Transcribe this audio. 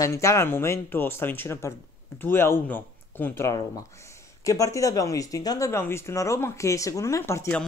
Salernitana al momento sta vincendo per 2-1 contro la Roma. Che partita abbiamo visto? Intanto abbiamo visto una Roma che secondo me è partita.